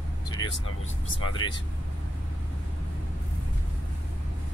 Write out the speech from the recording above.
Интересно будет посмотреть.